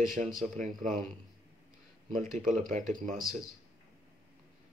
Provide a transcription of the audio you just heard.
Patient suffering from multiple hepatic masses.